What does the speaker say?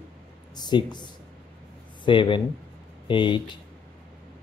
6, 7, 8.